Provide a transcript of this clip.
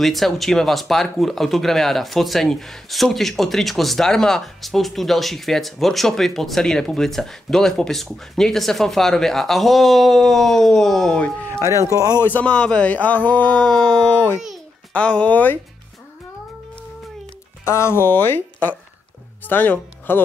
Učíme vás parkour, autogramiáda, focení, soutěž o tričko zdarma, spoustu dalších věc, workshopy po celé republice. Dole v popisku. Mějte se fanfárově a ahoj! Arianko, ahoj, zamávej, ahoj! Ahoj! Ahoj! Ahoj! Stáňo, halo.